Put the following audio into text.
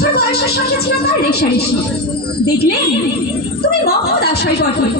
বয়সের সঙ্গে ছিল তার রেষারেষি। দেখলেন, তুমি মহৎ আশয় বটে।